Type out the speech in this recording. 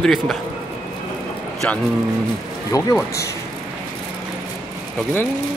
드리겠습니다. 짠! 요게 워치. 여기는.